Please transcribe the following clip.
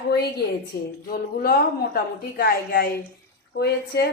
হয়ে গিয়েছে, ঝোলগুলো মোটামুটি গায়ে গায়ে হয়েছে।